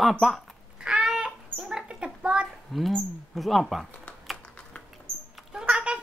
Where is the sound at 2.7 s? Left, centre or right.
Centre.